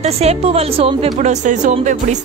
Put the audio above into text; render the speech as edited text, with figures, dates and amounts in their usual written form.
సేపు వాళ్ళు సోంపు ఎప్పుడు వస్తుంది, సోంపు ఎప్పుడు.